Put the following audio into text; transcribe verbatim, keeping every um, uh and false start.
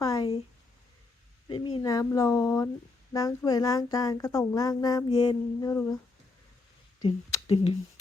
ฟ ไม่มีน้ำร้อน ล้างถ้วยล้างจานก็ต้องล้างน้ำเย็นนะลูกเนาะ ดึงดึงดึง